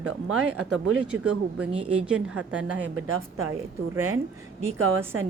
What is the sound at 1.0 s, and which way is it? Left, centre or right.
Speech, centre.